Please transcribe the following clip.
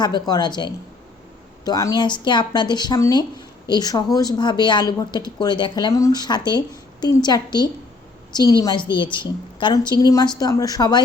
ভাবে করা যায়। তো আমি আজকে আপনাদের সামনে এই সহজভাবে আলু ভর্তাটি করে দেখালাম এবং সাথে 3-4টি চিংড়ি মাছ দিয়েছি, কারণ চিংড়ি মাছ তো আমরা সবাই।